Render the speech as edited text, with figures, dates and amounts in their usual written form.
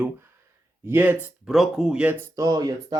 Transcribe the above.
Jedz brokuł, jedz to, jedz.